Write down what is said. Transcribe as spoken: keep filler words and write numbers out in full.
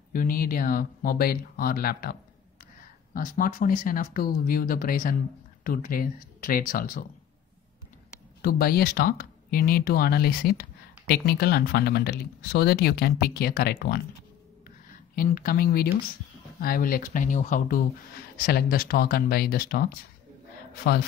You need a mobile or laptop. A smartphone is enough to view the price and to tra- trades also. To buy a stock, you need to analyze it technical and fundamentally so that you can pick a correct one. In coming videos, I will explain you how to select the stock and buy the stocks. For